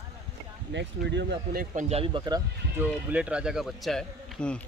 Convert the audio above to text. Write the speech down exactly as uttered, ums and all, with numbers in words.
Next video में अपन एक पंजाबी बकरा जो बुलेट राजा का बच्चा है। हम्म।